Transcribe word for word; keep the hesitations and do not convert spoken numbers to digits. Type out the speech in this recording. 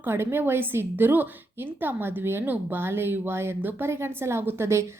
ಕಡಿಮೆ ವಯಸ್ಸಿದ್ದರೂ ಇಂಥ ಮದುವೆಯನ್ನು ಬಾಲ್ಯ ವಿವಾಹ ಎಂದು ಪರಿಗಣಿಸಲಾಗುತ್ತದೆ.